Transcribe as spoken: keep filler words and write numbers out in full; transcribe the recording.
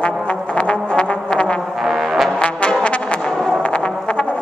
(no speech)